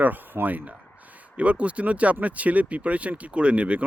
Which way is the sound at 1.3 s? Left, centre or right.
Right.